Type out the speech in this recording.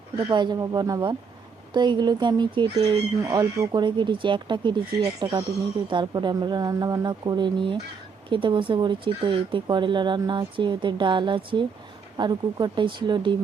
এটা পায়জামা বানাবার। তো এইগুলোকে আমি কেটে অল্প করে কেটেছি, একটা কেটেছি একটা কাটিনি। তো তারপরে আমরা রান্না বান্না করে নিয়ে খেতে বসে পড়েছি। তো এতে করলা রান্না আছে, ওতে ডাল আছে, আর কুকারটাই ছিল ডিম।